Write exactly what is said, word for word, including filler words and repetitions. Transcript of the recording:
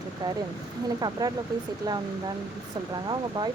இருக்காரு. எனக்கு அப்ராடில் போய் செட்டில் ஆகணும் தான் சொல்கிறாங்க. அவங்க பாய்.